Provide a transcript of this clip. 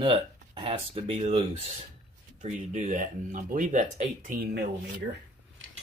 Nut has to be loose for you to do that, and I believe that's 18 millimeter.